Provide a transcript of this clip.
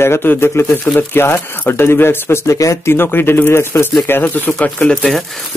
आएगा। तो देख लेते हैं इसके अंदर क्या है। और डिलीवरी एक्सप्रेस लेके आए, तीनों को ही डिलीवरी एक्सप्रेस लेके आया था, तो इसको कट कर लेते हैं।